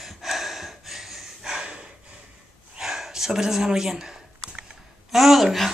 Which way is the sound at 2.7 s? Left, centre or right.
Centre.